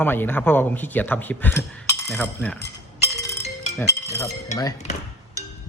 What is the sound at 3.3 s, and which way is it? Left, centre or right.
Music, centre.